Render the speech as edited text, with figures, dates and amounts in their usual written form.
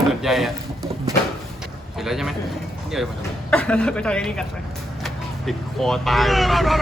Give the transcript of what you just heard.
สนใจอ่ะ เสร็จแล้วใช่ไหมนี่อะไรมาทำไม ก็ใช้นี่กันไป ติดคอตายเลย